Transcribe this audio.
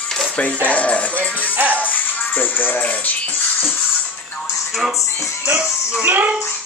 Spank that ass. Where he at? Spank that ass. No. No. No.